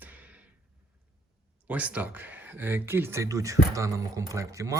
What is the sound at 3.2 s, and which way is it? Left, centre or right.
Speech, right.